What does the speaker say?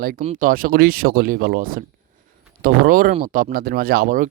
আলাইকুম। তো আশা করি সকলেই ভালো আছেন। তো বরাবরের মতো আপনাদের মাঝে আবারও।